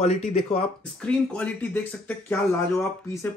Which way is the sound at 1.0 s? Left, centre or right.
Centre.